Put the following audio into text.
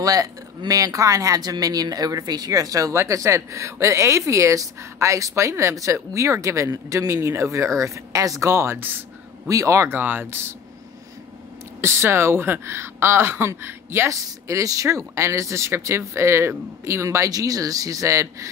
Let mankind have dominion over the face of the earth. So, like I said, with atheists, I explained to them, so we are given dominion over the earth as gods. We are gods. So, yes, it is true, and it's descriptive even by Jesus. He said,